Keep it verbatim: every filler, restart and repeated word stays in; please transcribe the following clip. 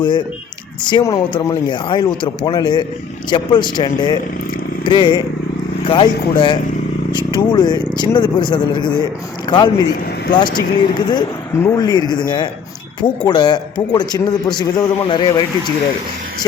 சீமனம் ஊற்றுறோம் இல்லைங்க, ஆயில் ஊற்றுற புனல், செப்பல் ஸ்டாண்டு, ட்ரே, காய் கூடை, ஸ்டூலு சின்னது பெருசு அதில் இருக்குது. கால் மிதி பிளாஸ்டிக்லேயும் இருக்குது, நூல்லையும் இருக்குதுங்க. பூக்கூடை பூக்கூடை சின்னது பெருசு விதவிதமாக நிறைய வெரைட்டி வச்சுக்கிறாரு.